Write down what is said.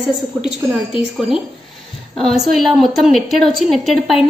Dresses కుట్టించుకున్నాను తీసుకొని. So ఇలా మొత్తం నెట్టెడ్ వచ్చి నెట్టెడ్ పైన.